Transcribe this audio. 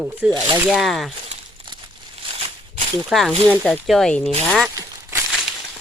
เสื้อละยา อยู่ข้างเฮือนสาวจ้อยนี่ละ